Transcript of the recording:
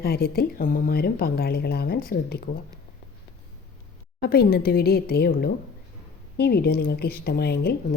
കാര്യത്തിൽ അമ്മമാരും പങ്കാളികളാവാൻ ശ്രദ്ധിക്കുക. അപ്പോൾ ഇന്നത്തെ വീഡിയോ ഇത്രയേ ഉള്ളൂ. ഈ വീഡിയോ നിങ്ങൾക്ക് ഇഷ്ടമായെങ്കിൽ ഒന്ന്